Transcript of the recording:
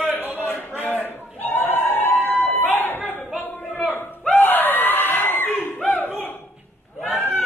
Hold on, Private Griffin, Buffalo, New York.